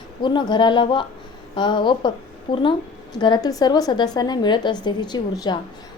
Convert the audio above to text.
पूर्ण घराला व पूर्ण घरातील सर्व सदस्यांना मिळत असते तिची ऊर्जा.